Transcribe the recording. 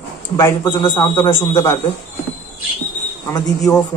বাইরে প্রচন্ড সাউন্ড তোমরা শুনতে পারবে। আমার দিদিও।